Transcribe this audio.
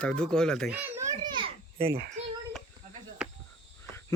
ತೆಗ್ದಕ್ಕೆ ಹೋಗ್ಲ. ಏನು?